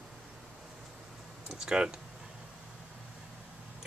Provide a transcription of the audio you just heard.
It's got